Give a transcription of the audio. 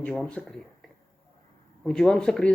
जीवाणू सक्रिय होते. मग जीवाणू सक्रिय.